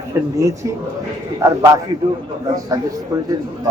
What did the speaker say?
নিয়েছি, আর বাকিটুকু ওনারা সাজেস্ট করেছেন।